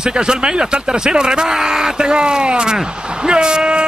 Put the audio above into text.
Se cayó Almeida, está el tercero, remate, gol. ¡Gol!